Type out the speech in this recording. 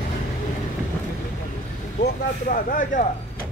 To'xtab turadi aka.